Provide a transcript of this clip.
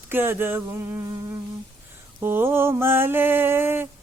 ഗതവും ഓമലേ.